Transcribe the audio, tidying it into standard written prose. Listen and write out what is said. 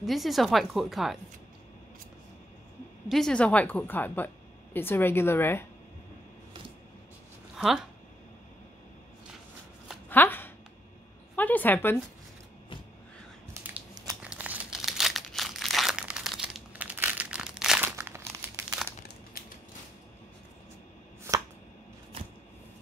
This is a white code card. This is a white code card, but it's a regular rare. Huh? Huh? What just happened?